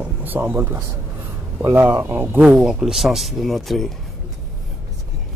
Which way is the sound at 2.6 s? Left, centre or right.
Centre.